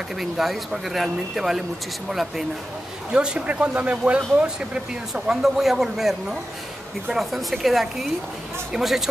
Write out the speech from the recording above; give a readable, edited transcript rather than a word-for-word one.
Que vengáis porque realmente vale muchísimo la pena. Yo siempre cuando me vuelvo, siempre pienso, ¿cuándo voy a volver, no? Mi corazón se queda aquí. Hemos hecho